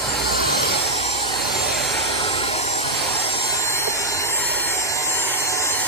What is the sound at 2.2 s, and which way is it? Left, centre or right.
Vehicle, centre.